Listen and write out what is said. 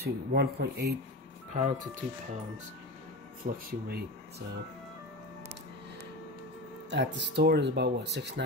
To 1.8 pounds to 2 pounds fluctuate. So at the store is about what, 6.99.